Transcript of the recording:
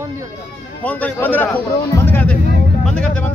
Phone बंद रखो, बंद कर दे, बंद कर दे, बंद।